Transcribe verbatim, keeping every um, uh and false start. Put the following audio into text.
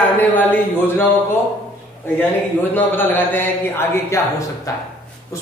आने वाली योजनाओं को, यानी कि योजनाओं का पता लगाते हैं कि आगे क्या हो सकता है। उस।